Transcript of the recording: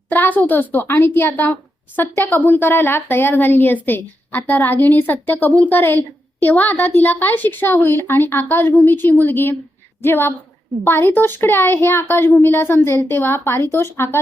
त्रास होत असतो आणि ती आता सत्य कबूल करायला तयार झालेली असते. आता रागिणी सत्य कबूल करेल तेव्हा आता तिला काय शिक्षा होईल आणि आकाशभूमीची मुलगी जेव्हा पारितोषकडे आहे हे आकाशभूमीला समजेल तेव्हा पारितोष आकाश.